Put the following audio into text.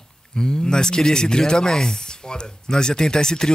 Nós queríamos esse trio também. Nossa, foda. Nós ia tentar esse trio.